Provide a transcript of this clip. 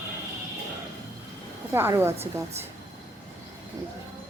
তারপরে আরও আছে গাছ।